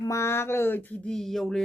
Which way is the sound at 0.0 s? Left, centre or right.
Left.